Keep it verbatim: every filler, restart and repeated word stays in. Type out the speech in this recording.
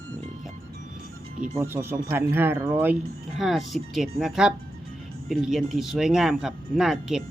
นี่ครับ ปีพศสองพันห้าร้อยห้าสิบเจ็ด นะครับ เป็นเหรียญที่สวยงามครับ น่าเก็บ